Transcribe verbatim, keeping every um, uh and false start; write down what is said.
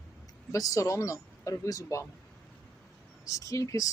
Безсоромно рви зубами. Скільки.